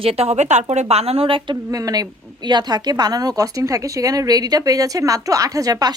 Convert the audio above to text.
যেতে হবে, তারপরে বানানোর একটা মানে ইয়া থাকে, বানানোর কস্টিং থাকে, সেখানে রেডিটা পেয়ে যাচ্ছেন মাত্র ৮,৫০০।